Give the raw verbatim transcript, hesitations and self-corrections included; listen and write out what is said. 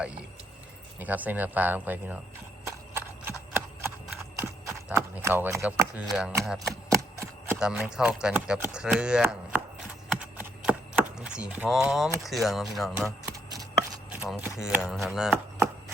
อีก นี่ครับใส่เนื้อปลาลงไปพี่น้อง ตำให้เข้ากันกับเครื่องนะครับ ตำให้เข้ากันกับเครื่อง มันสีหอมเครื่องเนาะพี่น้องเนาะ หอมเครื่องนะครับนะ